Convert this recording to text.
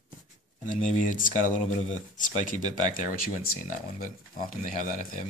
And then maybe it's got a little bit of a spiky bit back there, which you wouldn't see in that one, but often they have that if they have